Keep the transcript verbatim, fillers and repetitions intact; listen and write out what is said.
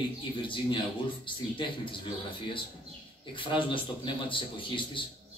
Η Βιρτζίνια Γουλφ στην τέχνη της βιογραφίας, εκφράζοντας το πνεύμα της εποχής της.